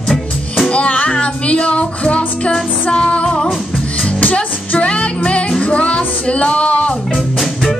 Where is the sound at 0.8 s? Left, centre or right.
Left.